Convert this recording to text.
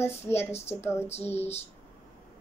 Гаф йӕ бӕсты бауыдис.